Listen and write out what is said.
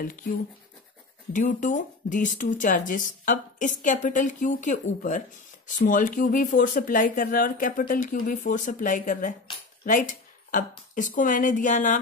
Q due to these two charges. अब इस capital Q के ऊपर स्मॉल q भी फोर्स अप्लाई कर रहा है और कैपिटल Q भी फोर्स अप्लाई कर रहा है, राइट। अब इसको मैंने दिया नाम।